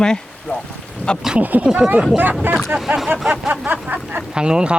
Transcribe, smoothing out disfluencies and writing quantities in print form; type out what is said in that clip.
ไหม หลอก อ่ะ ทางนู้นเขา